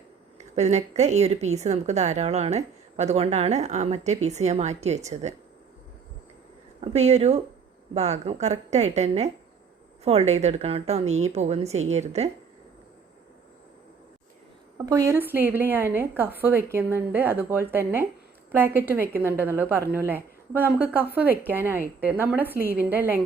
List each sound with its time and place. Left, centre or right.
0.3 s a woman's voice: right
6.8 s a woman's voice: right
14.8 s a woman's voice: centre